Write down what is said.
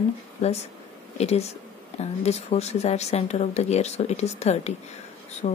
Plus it is this force is at center of the gear, so it is 30. So